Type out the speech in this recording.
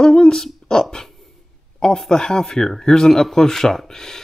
Other one's up off the half here. Here's an up-close shot.